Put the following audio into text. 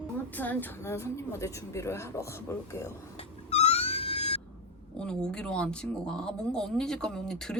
아무튼 저는 손님 맞을 준비를 하러 가볼게요. 오늘 오기로 한 친구가 뭔가 언니 집 가면 언니.